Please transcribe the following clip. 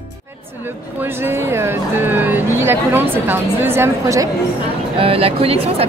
En fait, le projet de Lily Lacolombe, c'est un deuxième projet. La collection s'appelle